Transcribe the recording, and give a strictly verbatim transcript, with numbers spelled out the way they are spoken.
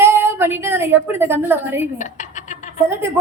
பண்ணிட்டு நான் எப்படி இந்த கண்ணுல வரைவேன்? செல்லட்டு.